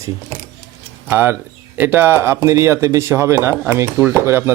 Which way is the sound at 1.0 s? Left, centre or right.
Right.